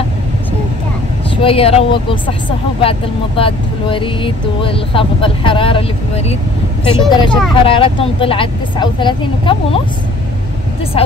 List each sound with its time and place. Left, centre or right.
1.3 s speech: centre